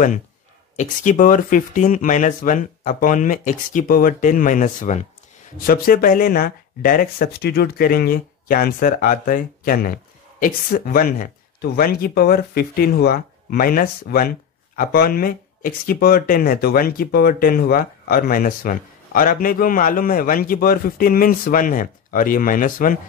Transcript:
1 x की power 15 minus 1 upon में x की पावर 10 माइनस 1। सबसे पहले ना डायरेक्ट सब्सटीट्यूट करेंगे क्या आंसर आता है क्या नहीं। x 1 है तो 1 की पावर 15 हुआ माइनस 1 अपॉन में x की पावर 10 है तो 1 की पावर 10 हुआ और माइनस 1। और अपने को मालूम है 1 की पावर 15 मीन्स 1 है और ये माइनस 1।